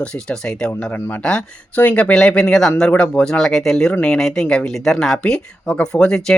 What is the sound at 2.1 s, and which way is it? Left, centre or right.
Speech, centre.